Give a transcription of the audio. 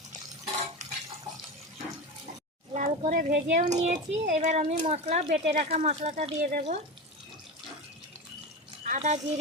লাল করে ভেজেও নিয়েছি। এবার আমি মশলা, বেটে রাখা মশলাটা দিয়ে দেব। আদা, জিরে।